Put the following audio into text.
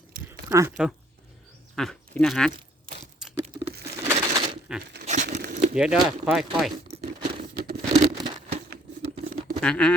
อ่ะเร็ว อ่ะกินอาหาร อ่ะ เดี๋ยวเด้อค่อยค่อย อ่ะอ่ะ